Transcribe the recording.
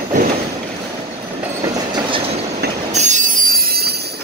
(no speech)